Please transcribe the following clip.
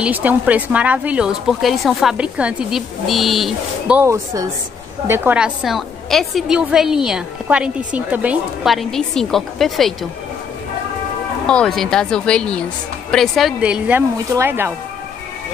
Eles têm um preço maravilhoso, porque eles são fabricantes de bolsas, decoração. Esse de ovelhinha é 45 também? 45, ó, que perfeito. Ó, gente, as ovelhinhas. O preço deles é muito legal.